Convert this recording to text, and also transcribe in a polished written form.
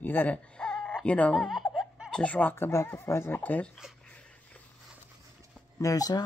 You gotta, you know, just rock them back and forth like this. There's their